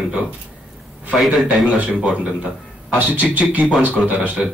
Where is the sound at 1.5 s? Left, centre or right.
Right.